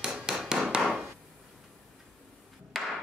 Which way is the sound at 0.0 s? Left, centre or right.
Centre.